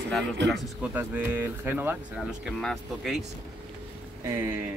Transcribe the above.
Serán los de las escotas del Génova, que serán los que más toquéis.